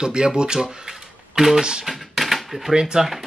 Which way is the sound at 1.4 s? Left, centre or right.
Centre.